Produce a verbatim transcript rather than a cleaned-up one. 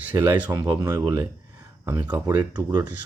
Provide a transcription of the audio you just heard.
সেলাই সম্ভব নয় বলে আমি কাপড়ের টুকরোটির।